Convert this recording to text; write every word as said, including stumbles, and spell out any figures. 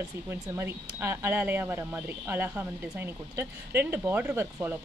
Sequence இந்த மாதிரி அ- அலை அலையாக வர மாதிரி அழகாக வந்து டிசைனிங் கொடுத்துட்டு ரெண்டு border work follow.